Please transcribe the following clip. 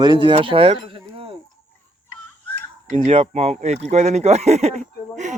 Engineer সাহেব, engineer কি কয় জানি কয়।